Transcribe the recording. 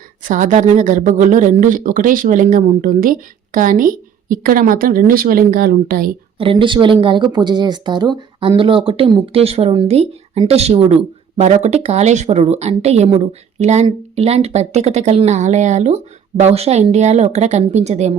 సాధారణంగా గర్భగుడిలో ఒకటే శివలింగం ఉంటుంది, కానీ ఇక్కడ మాత్రం రెండు శివలింగాలు ఉంటాయి. రెండు శివలింగాలకు పూజ చేస్తారు. అందులో ఒకటి ముక్తేశ్వరుంది అంటే శివుడు, మరొకటి కాళేశ్వరుడు అంటే యముడు. ఇలాంటి ప్రత్యేకత కలిగిన ఆలయాలు బహుశా ఇండియాలో ఎక్కడ కనిపించదేమో.